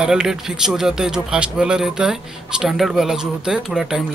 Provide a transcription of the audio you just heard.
Viral date fix हो जाता है जो फास्ट वाला रहता है, स्टैंडर्ड वाला जो होता है थोड़ा टाइम।